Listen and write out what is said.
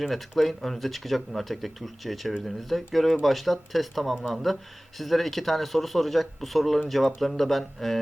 Tıklayın. Önünüze çıkacak bunlar tek tek Türkçe'ye çevirdiğinizde. Görevi başlat. Test tamamlandı. Sizlere iki tane soru soracak. Bu soruların cevaplarını da ben